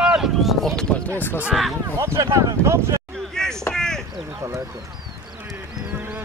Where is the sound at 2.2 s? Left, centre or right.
Right.